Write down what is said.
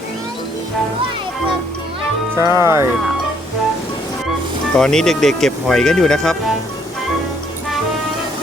ใช่ ตอนนี้เด็กๆเก็บหอยกันอยู่นะครับ